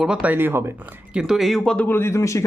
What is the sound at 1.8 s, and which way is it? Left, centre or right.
Speech, left.